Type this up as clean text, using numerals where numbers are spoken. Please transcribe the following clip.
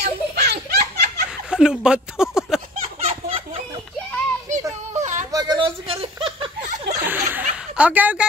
Ano ba to? Magalaw si Karin. Okay.